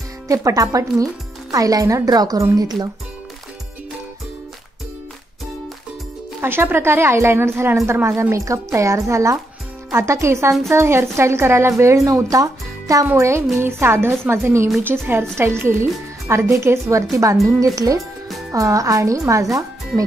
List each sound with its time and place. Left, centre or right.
0.3 s speech: right
6.4 s a woman's voice: right
13.6 s a woman's voice: right